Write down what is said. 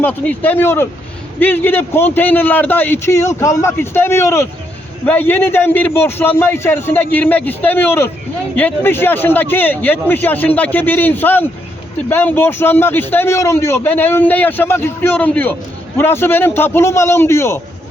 İstemiyoruz. Biz gidip konteynerlarda 2 yıl kalmak istemiyoruz. Ve yeniden bir borçlanma içerisine girmek istemiyoruz. 70 yaşındaki bir insan ben borçlanmak istemiyorum diyor. Ben evimde yaşamak istiyorum diyor. Burası benim tapulu malım diyor.